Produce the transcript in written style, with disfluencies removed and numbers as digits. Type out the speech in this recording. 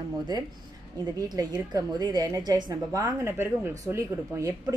போது, இந்த வீட்டில் இருக்கும் போது இதை எனர்ஜைஸ் நம்ம வாங்கின பிறகு உங்களுக்கு சொல்லி கொடுப்போம் எப்படி.